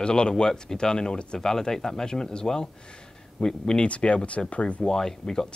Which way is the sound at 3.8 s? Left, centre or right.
Left.